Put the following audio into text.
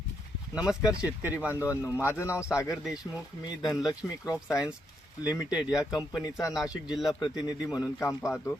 नमस्कार शेतकरी बांधवांनो, माझं नाव सागर देशमुख. मी धनलक्ष्मी crop science limited या कंपनीचा नाशिक जिल्हा प्रतिनिधी म्हणून काम पाहतो.